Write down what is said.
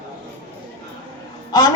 Anu.